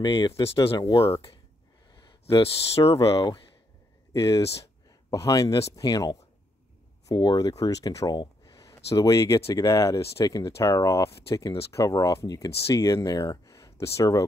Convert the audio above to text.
Me, if this doesn't work, the servo is behind this panel for the cruise control. So the way you get to that is taking the tire off, taking this cover off, and you can see in there the servo.